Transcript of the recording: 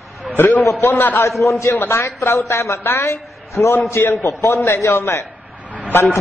រឿងប្រពន្ធអត់ឲ្យធ្ងន់ជាងម្ដាយ ត្រូវតែម្ដាយធ្ងន់ជាងប្រពន្ធអ្នកញោម។ ប៉ុន្តែ។